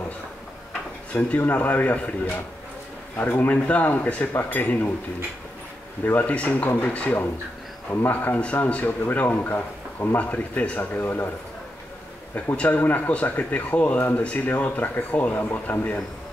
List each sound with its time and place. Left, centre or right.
1.1 s speech: left
3.2 s speech: left
6.0 s speech: left
12.5 s speech: left